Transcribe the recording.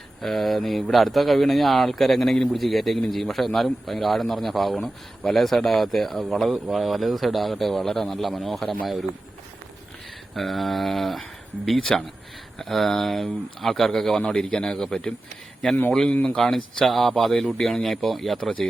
ഇവിടെ അടുത്തൊക്കെ വീണ് കഴിഞ്ഞാൽ ആൾക്കാർ എങ്ങനെയെങ്കിലും പിടിച്ച് കയറ്റെങ്കിലും ചെയ്യും. പക്ഷേ എന്നാലും ഭയങ്കര ആഴം നിറഞ്ഞ ഭാഗമാണ്. വലത് സൈഡാകട്ടെ വളരെ നല്ല മനോഹരമായ ഒരു ബീച്ചാണ്. ആൾക്കാർക്കൊക്കെ വന്നവിടെ ഇരിക്കാനൊക്കെ പറ്റും. ഞാൻ മുകളിൽ നിന്നും കാണിച്ച ആ പാതയിലൂടെയാണ് ഞാൻ ഇപ്പോൾ യാത്ര ചെയ്യുന്നത്.